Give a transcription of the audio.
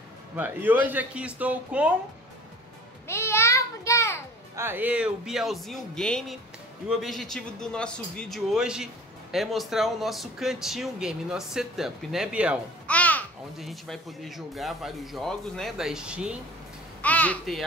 Vai. E hoje aqui estou com Biel Game. Aê, o Bielzinho Game. E o objetivo do nosso vídeo hoje é mostrar o nosso cantinho game, nosso setup, né, Biel? É. Onde a gente vai poder jogar vários jogos, né, da Steam, É. GTA.